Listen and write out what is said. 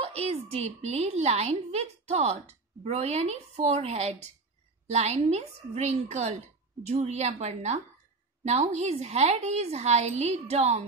Is deeply lined with thought. Brow यानी forehead, line means wrinkled, झुर्रियाँ पड़ना। Now his head is highly domed.